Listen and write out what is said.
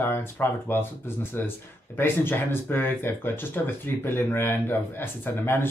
Clients, private wealth businesses. They're based in Johannesburg. They've got just over 3 billion rand of assets under management.